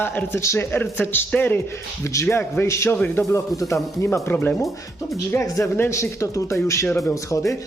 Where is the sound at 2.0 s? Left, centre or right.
Left.